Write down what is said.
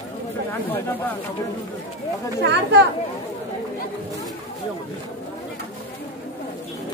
Sharada.